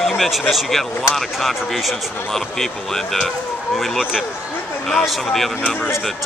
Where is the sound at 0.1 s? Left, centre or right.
Centre.